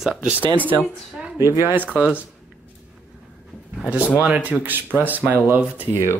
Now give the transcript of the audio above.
Stop. Just stand still. Leave your eyes closed. I just wanted to express my love to you.